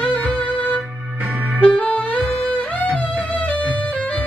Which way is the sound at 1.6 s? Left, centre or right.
Left.